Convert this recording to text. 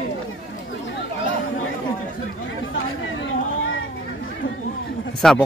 Xav.